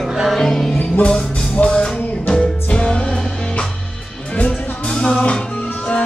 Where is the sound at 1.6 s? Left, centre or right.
Left.